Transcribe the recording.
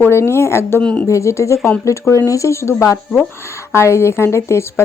করে নিয়ে একদম ভেজে টেজে কমপ্লিট করে নিয়েছি, শুধু বাটবো। আর এই যে এখানটায় তেজপাতা।